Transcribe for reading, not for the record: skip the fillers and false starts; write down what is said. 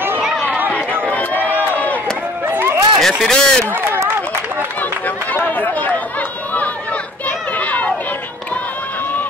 Yes, he did.